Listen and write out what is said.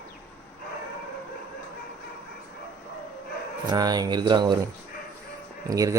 இங்கே இருக்கிறாங்க பாருங்க. இங்கே இருக்கிற.